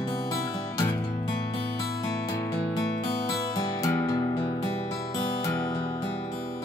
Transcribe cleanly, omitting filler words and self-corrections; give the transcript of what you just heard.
(no speech)